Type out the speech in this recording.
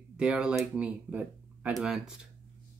They are like me, but advanced.